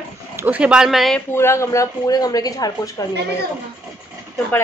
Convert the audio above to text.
उसके बाद मैंने पूरा कमरा, पूरे कमरे की झाड़ पोछ करनी है मेरे को। तो।